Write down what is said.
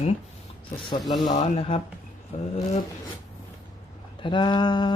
สดๆร้อนๆนะครับปึ๊บ ทาดา